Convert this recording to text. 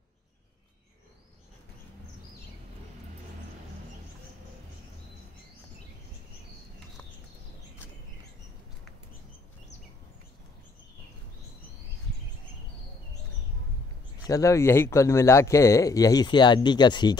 चलो यही कुल मिला के यही से आदमी का सीख।